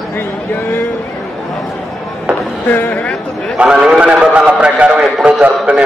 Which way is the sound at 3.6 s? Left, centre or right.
Centre.